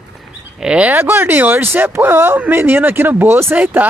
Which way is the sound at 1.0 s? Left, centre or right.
Right.